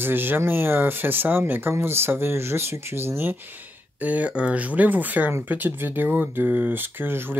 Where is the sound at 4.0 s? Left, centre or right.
Right.